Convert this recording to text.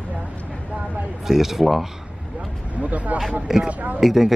De eerste vlaag. Ik denk.